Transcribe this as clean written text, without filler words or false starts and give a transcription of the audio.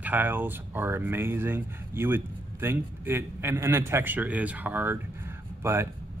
Tiles are amazing. You would think it, and the texture is hard, but